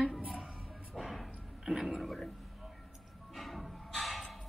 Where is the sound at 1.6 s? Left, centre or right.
Centre.